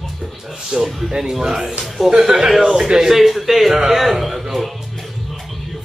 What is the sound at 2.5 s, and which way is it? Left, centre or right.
Speech, centre.